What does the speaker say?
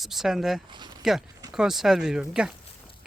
Sen de gel. Konser veriyorum. Gel.